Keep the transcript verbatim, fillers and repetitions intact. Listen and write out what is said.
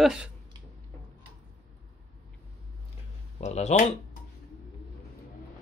Welder's on.